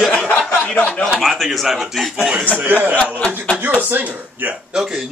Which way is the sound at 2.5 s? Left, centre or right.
Right.